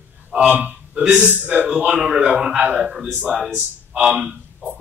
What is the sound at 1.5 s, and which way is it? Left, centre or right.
Speech, right.